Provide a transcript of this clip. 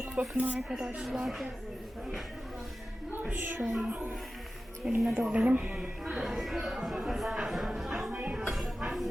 Bakın arkadaşlar. Şöyle elime de alayım.